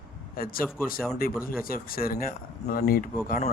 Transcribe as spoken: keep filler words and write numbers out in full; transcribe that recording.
ஹெச்எஃப்க்கு ஒரு seventy percent HF சேருங்க. நல்லா நீட்டு போக்கான.